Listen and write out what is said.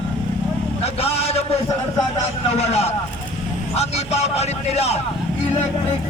Naghahanap po sa kalsada ang nawala. Ang ipapalit nila, electric.